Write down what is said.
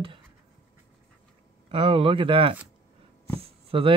Oh, look at that. So